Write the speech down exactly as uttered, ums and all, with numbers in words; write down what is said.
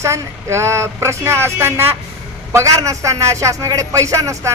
अ, प्रश्न असताना, पगार नसताना, शासनाकडे पैसा नसताना.